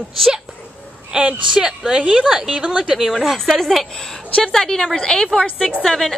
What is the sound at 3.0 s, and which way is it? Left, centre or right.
A woman's voice, centre.